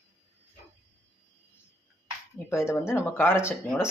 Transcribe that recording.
இப்போ இதை வந்து நம்ம கார சட்னியோட.